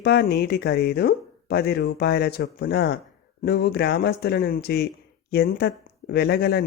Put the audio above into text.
నీటి ఖరీదు 10 రూపాయల చొప్పున నువ్వు గ్రామస్తుల నుంచి ఎంత వెలగల.